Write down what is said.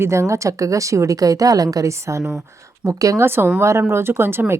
ఈ విధంగా చక్కగా శివుడికి అయితే అలంకరిస్తాను. ముఖ్యంగా సోమవారం రోజు కొంచెం.